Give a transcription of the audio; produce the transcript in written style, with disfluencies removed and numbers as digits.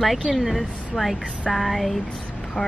Liking this like sides part.